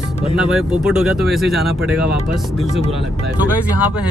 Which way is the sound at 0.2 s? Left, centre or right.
Centre.